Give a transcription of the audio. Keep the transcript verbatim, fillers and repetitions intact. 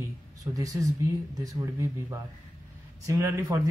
So this is B, this would be B bar. Similarly for the